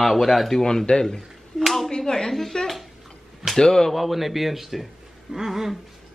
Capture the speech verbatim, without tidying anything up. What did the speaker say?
What I do on the daily. Oh, people are interested? Duh, why wouldn't they be interested? Mm-mm.